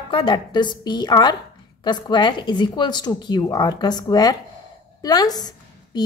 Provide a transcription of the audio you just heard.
आपका, that is PR का square is equals to QR का square plus P।